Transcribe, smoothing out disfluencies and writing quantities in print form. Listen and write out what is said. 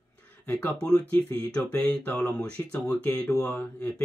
Koj pub lub cib fim rau peb tau los mus sib txoom ua ke dua.